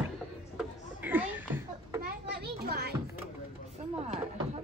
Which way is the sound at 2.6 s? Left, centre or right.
Right.